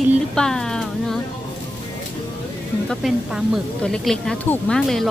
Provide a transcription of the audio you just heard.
หรือเปล่าเนาะ มันก็เป็นปลาหมึกตัวเล็กๆนะถูกมากเลย